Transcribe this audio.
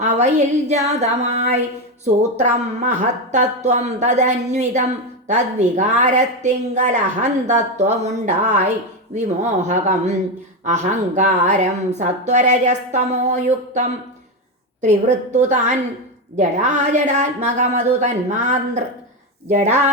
അവയിൽ ജാതമായി സൂത്രം മഹത്തത്വം തദന്വിതം തദ്വികാരത്തിങ്കലഹന്തത്വമുണ്ടായി വിമോഹകം. അഹങ്കാരം സത്വരജസ്തമോയുക്തം ത്രിവൃത്തു താൻ ജഡാജടാത്മകമതു.